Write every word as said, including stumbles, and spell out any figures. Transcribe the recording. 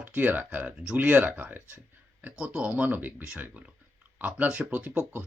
আটকিয়ে রাখা, ঝুলিয়ে রাখা হয়েছে। কত অমানবিক বিষয়গুলো। আপনার সে প্রতিপক্ষ।